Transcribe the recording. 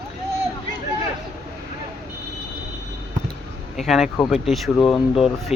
এখানে খুব একটি সুন্দর।